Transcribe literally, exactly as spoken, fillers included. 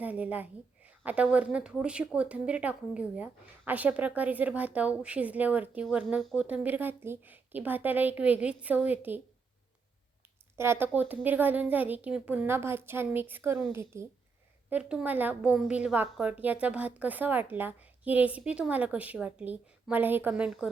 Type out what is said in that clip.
झालेला आहे. आता वरनं थोडीशी कोथिंबीर टाकून घेऊया. अशा प्रकारे जर भातावर शिजल्यावरती वरनं कोथिंबीर घातली की भाताला एक वेगळीच चव येते. तर आता कोथिंबीर घालून झाली की मी पुन्हा भात छान मिक्स करून घेते. तर तुम्हाला बोंबील वाकट याचा भात कसा वाटला, ही रेसिपी तुम्हाला कशी वाटली, मला हे कमेंट करून.